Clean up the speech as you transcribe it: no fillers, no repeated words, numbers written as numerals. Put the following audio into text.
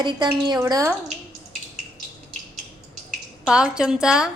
करिता मी एवढं पाव चमचा.